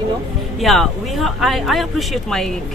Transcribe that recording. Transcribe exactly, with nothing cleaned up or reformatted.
You know, yeah, we ha- I, I appreciate my.